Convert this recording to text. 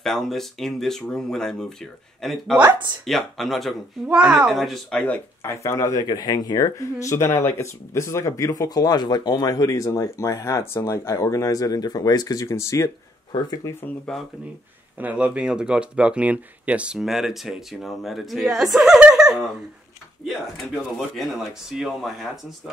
Found this in this room when I moved here. And it, What? Yeah, I'm not joking. Wow. And I found out that I could hang here. So then this is like a beautiful collage of like all my hoodies and like my hats, and like I organize it in different ways because you can see it perfectly from the balcony. And I love being able to go out to the balcony and, yes, meditate, you know, meditate. Yes. And, yeah, and be able to look in and like see all my hats and stuff.